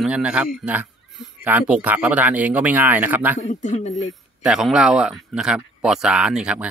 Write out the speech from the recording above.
เหมือนกันนะครับนะ การปลูกผักรับประทานเองก็ไม่ง่ายนะครับนะ ต้นมันเล็ก แต่ของเราอะนะครับปลอดสารนี่ครับ